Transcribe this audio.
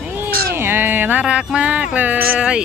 นี่น่ารักมากเลย